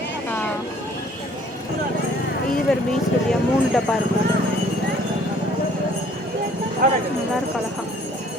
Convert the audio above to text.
இது ஒரு 20 ரூபாயா, 3 டப்பா இருக்கும். நல்லா இருக்கு அழகா.